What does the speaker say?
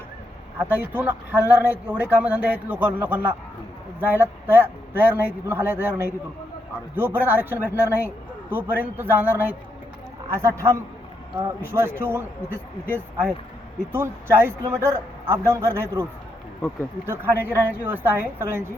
आता इथून हलणार नाहीत, एवढे कामधंदे आहेत लोकांना जायला तयार तयार नाहीत, इथून हलायला तयार नाहीत. इथून जोपर्यंत आरक्षण भेटणार नाही तोपर्यंत जाणार नाहीत असा ठाम विश्वास ठेवून इथेच इथेच आहेत. इथून 40 kilometre up down करत आहेत रोज. इथं खाण्याची राहण्याची व्यवस्था आहे सगळ्यांची.